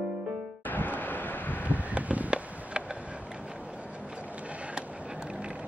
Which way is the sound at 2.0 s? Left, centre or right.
Right.